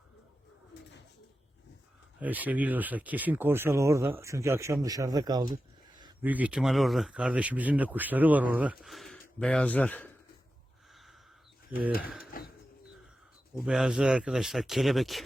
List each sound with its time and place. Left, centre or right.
2.2 s speech: centre
6.2 s speech: centre
8.8 s a sound: centre
9.4 s speech: centre
11.9 s speech: left
12.3 s a sound: left
13.6 s speech: centre